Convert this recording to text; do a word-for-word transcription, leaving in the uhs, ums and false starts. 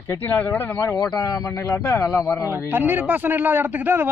கெட்டி நிலத்தை விட இந்த மாதிரி ஓட்ட மண்ணுகளாக இருந்தால் நல்லா மரம் நல்லா வீரியம். தண்ணீர் பாசனம் இல்லாத இடத்துக்கு தான் அது.